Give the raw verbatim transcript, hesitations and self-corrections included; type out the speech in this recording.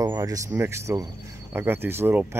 I just mixed the, I've got these little